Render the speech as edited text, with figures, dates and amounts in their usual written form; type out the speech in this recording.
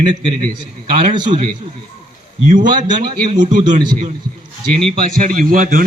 મહેનત કરી રહી છે. કારણ શું છે? યુવા ધન એ મોટું ધન છે. જેની પાછળ યુવા ધન.